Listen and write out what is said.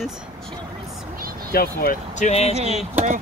Go for it. Two hands, Gee.